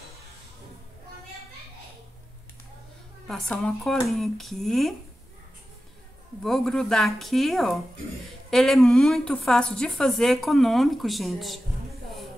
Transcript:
Passar uma colinha aqui. Vou grudar aqui, ó. Ele é muito fácil de fazer, econômico, gente.